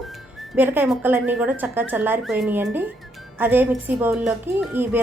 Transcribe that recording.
బీరకాయ ముక్కలన్నీ కూడా చక్కగా చల్లారిపోయినాయండి. అదే మిక్సీ బౌల్లోకి ఈ